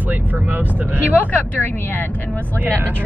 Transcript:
Sleep for most of it. He woke up during the end and was looking at the